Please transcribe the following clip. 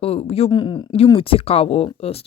Йому цікаво.